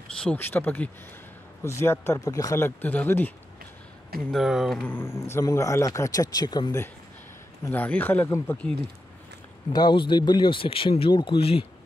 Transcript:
څوک شته پکې، خو زیات تر پکې خلک د دغه دي، د زمونږ علاقه چت چې کوم دی، نو د هغې خلک هم پکې دي. دا اوس دی بل یو سیکشن جوړ کړو جي.